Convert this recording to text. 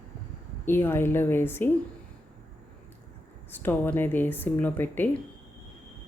ఈ ఆయిల్లో వేసి స్టవ్ అనేది సిమ్లో పెట్టి.